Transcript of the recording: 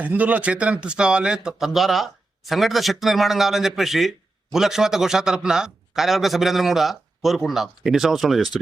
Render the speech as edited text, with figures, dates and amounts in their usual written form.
హిందువుల్లో చైతన్యం తీసుకురావాలి, తద్వారా సంఘటిత శక్తి నిర్మాణం కావాలని చెప్పేసి భూలక్ష్మీమాత గోశాల తరపున కార్యవర్గ సభ్యులందరం కూడా కోరుకుంటున్నాం. ఎన్ని సంవత్సరాలు చేస్తారు?